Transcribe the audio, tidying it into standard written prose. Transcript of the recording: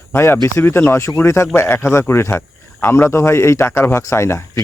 ভাইয়া বিসিবিতে 900 কোটি থাক বা 1000 কোটি থাক, আমরা তো ভাই এই টাকার ভাগ চাই না।